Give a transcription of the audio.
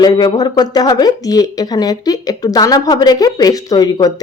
ব্যবহার করতে হবে। দিয়ে এখানে একটু দানা ভাব রেখে পেস্ট তৈরি করতে।